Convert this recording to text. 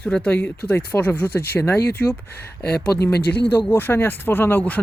Które tutaj tworzę, wrzucę dzisiaj na YouTube. Pod nim będzie link do ogłoszenia. Stworzone ogłoszenie.